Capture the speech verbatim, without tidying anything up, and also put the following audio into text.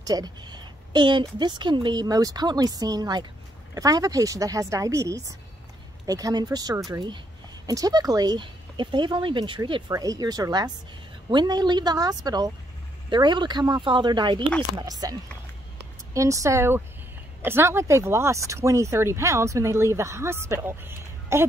And this can be most potently seen, like if I have a patient that has diabetes, they come in for surgery, and typically if they've only been treated for eight years or less, when they leave the hospital, they're able to come off all their diabetes medicine. And so it's not like they've lost twenty, thirty pounds when they leave the hospital.